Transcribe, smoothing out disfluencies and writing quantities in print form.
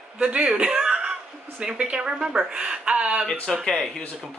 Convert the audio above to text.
The dude. His name I can't remember. It's okay. He was a complete